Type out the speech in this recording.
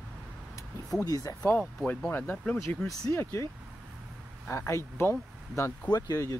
Il faut des efforts pour être bon là-dedans. Puis là, moi, j'ai réussi, ok, à être bon dans de quoi qu'il y a.